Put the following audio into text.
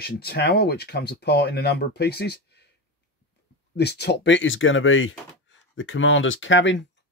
Tower, which comes apart in a number of pieces. This top bit is going to be the commander's cabin.